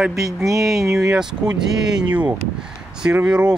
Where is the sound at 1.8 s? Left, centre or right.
Right.